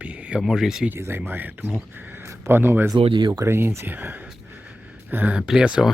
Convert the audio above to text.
А може, і в світі займає. Тому, панове злодії українці, Плесо.